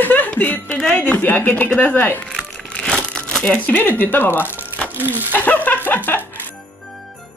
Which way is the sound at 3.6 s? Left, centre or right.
Left.